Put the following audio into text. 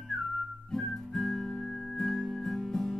(no speech)